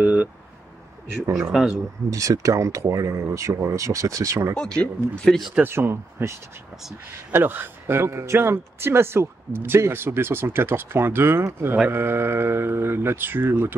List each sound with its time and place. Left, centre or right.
0.0 s a sound: right
1.4 s speech: centre
2.0 s speech: right
4.6 s speech: centre
5.6 s speech: right
7.3 s speech: right